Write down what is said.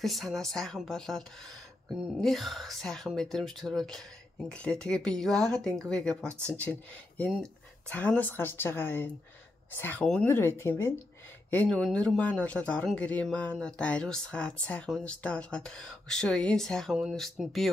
Сэтгэл санаа сайхан болоод нэх сайхан мэдрэмж төрөөл ингэлээ. Тэгээ би яагаад ингэвэ гэж бодсон чинь энэ цагаанаас гарч байгаа энэ сайхан үнэр байдаг юм байна. Энэ үнэр маань бол орон гэрийн маань одоо ариусгаад сайхан үнэртэй болгоод өшөө энэ сайхан үнэрт нь би.